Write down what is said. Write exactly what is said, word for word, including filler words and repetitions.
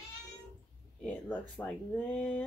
It looks like this.